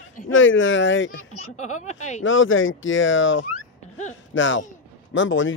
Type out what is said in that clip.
Night night. All right. No, thank you. Now, remember when you